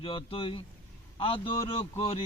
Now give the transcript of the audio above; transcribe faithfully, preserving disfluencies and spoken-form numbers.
যতই আদর করি।